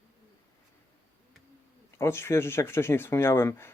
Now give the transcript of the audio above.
Odświeżyć, jak wcześniej wspomniałem.